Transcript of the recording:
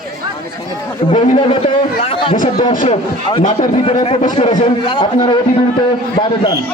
বহিরাগত যেসব দর্শক মাঠের ভিতরে প্রবেশ করেছেন, আপনারা অতি দ্রুত বাইরে যান।